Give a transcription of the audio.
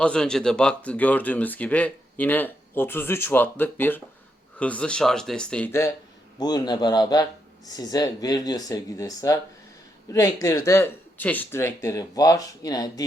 Az önce de gördüğümüz gibi yine 33 wattlık bir hızlı şarj desteği de bu ürüne beraber size veriliyor sevgili dostlar. Renkleri de çeşitli renkleri var. Yine.